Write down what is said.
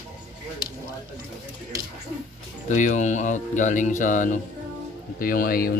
Ito yung out galing sa ano. Ito yung IO.